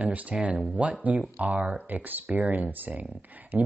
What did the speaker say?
Understand what you are experiencing. And you